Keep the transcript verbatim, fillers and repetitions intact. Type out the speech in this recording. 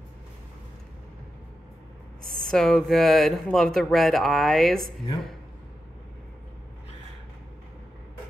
So good. Love the red eyes. Yep.